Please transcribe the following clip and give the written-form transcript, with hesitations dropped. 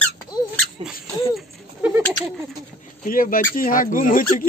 ये बच्ची यहाँ गुम हो चुकी।